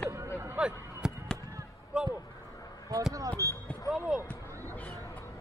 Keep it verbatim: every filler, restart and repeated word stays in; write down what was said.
Haydi. Bravo. Hakan abi. Bravo.